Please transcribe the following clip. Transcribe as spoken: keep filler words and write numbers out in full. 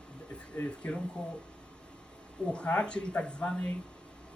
W, w kierunku ucha, czyli tak zwanej.